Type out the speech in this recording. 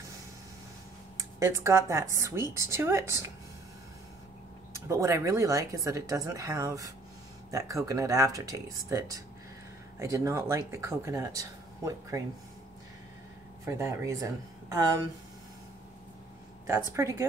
It's got that sweet to it, but what I really like is that it doesn't have that coconut aftertaste that I did not like the coconut whipped cream for that reason. That's pretty good.